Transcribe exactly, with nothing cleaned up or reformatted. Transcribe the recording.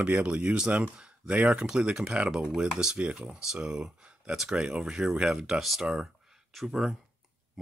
Be able to use them. They are completely compatible with this vehicle, so that's great. Over here we have a Death Star Trooper.